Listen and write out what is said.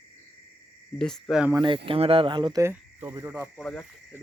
Display মানে ক্যামেরার আলোতে। তো ভিডিওটা অফ করা যাক।